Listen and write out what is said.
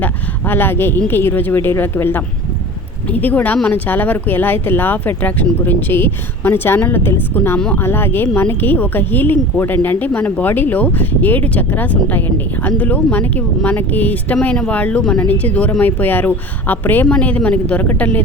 అలాగే ఇంకా ఈరోజు వీడియోలోకి వెళ్దాం. ఇది కూడా మనం చాలా వరకు ఎలా అయితే law of attraction గురించి మన ఛానల్లో తెలుసుకున్నామో, అలాగే మనకి ఒక హీలింగ్ కోడ్ అండి. అంటే మన బాడీలో 7 చక్రాస్ ఉంటాయండి. అందులో మనకి ఇష్టమైన వాళ్ళు మన నుంచి దూరం అయిపోయారు, ఆ ప్రేమ అనేది మనకి దొరకటం లేదు.